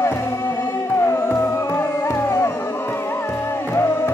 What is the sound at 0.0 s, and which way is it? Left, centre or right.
Music, left.